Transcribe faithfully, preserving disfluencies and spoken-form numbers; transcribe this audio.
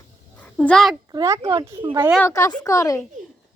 যাক, রেকর্ড, ভাইয়াও কাজ করে।